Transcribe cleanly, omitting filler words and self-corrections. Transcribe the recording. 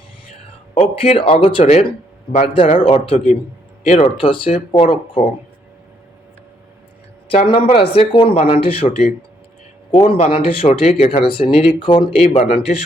অক্ষির অগোচরে বাগধারার অর্থ কী? এর অর্থ হচ্ছে পরোক্ষ। 4 নম্বর আছে কোন বানানটি সঠিক? কোন বানানটি সঠিক? এখানে আছে নিরীক্ষণ, এই বানানটি।